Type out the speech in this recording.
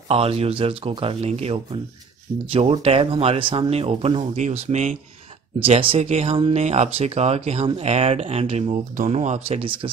All users को कर लेंगे ओपन। जो टैब हमारे सामने ओपन होगी उसमें जैसे कि हमने आपसे कहा कि हम add and remove दोनों आपसे डिस्कस।